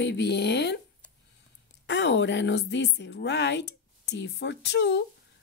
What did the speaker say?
Muy bien. Ahora nos dice: write T for true